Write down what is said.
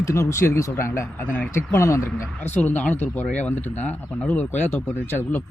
தின்னா ருசி அதிகம் சொல்கிறாங்களே, அதை நான் செக் பண்ணாலும் வந்திருக்குங்க. அரசூர் வந்து ஆனத்தூர் போகிற வழியாக வந்துட்டு இருந்தேன். அப்போ நடுவில் ஒரு கொய்யா தோப்பு இருந்துச்சு. அது உள்ள.